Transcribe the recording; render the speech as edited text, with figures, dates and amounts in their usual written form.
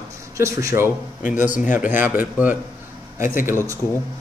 Just for show. I mean, it doesn't have to have it, but I think it looks cool.